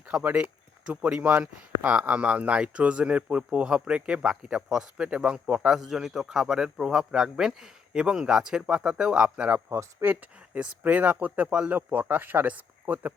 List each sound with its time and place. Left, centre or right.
0.2 s speech: right
9.6 s speech: right
10.6 s speech: centre